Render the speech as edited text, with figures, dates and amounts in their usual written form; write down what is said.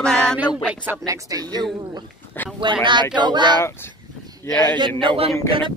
Man who wakes up next to you. When I go out, yeah, you know I'm gonna.